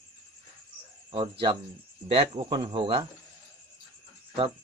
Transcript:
और जब back open होगा तब।